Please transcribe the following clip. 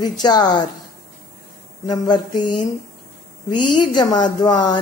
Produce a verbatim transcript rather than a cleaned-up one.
विचार। नंबर तीन, वी जमा द्वान।